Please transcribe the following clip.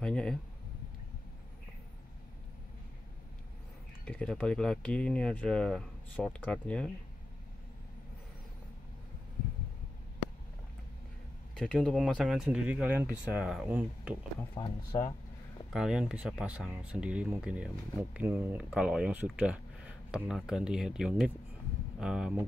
Banyak ya. Oke, kita balik lagi, ini ada shortcutnya. Jadi untuk pemasangan sendiri kalian bisa, untuk Avanza kalian bisa pasang sendiri mungkin ya. Mungkin kalau yang sudah pernah ganti head unit.